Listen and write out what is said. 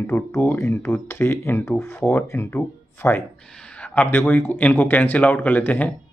2 into 3 into 4 into 5। अब देखो इनको कैंसिल आउट कर लेते हैं।